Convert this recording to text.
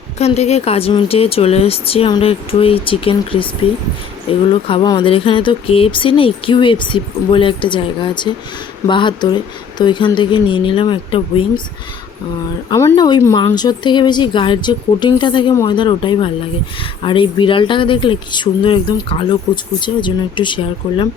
এখান থেকে কাজ মিটিয়ে চলে এসেছি আমরা একটু এই চিকেন ক্রিসপি এগুলো খাবো। আমাদের এখানে তো কেএফসি নেই, কিউএফসি বলে একটা জায়গা আছে 72-এ, তো এখান থেকে নিয়ে নিলাম একটা উইংস। আর আমার না ওই মাংসর থেকে বেশি গায়ের যে কোটিংটা থাকে ময়দার, ওটাই ভালো লাগে। আর এই বিড়ালটাকে দেখলে কি সুন্দর একদম কালো কুচকুচে, ওই জন্য একটু শেয়ার করলাম।